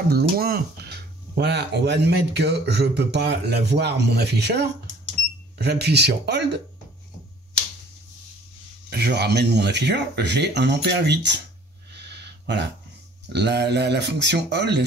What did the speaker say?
Loin. Voilà, on va admettre que je peux pas la voir, mon afficheur. J'appuie sur Hold. Je ramène mon afficheur, j'ai 1,8 ampère. Voilà. La fonction Hold,